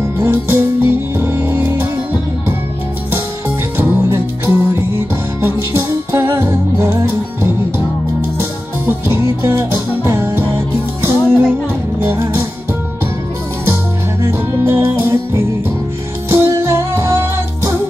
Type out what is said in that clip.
Nabalik. Katulad ko rin ang iyong pangarapin, makita ang dating kalungan. Tara na natin tulad.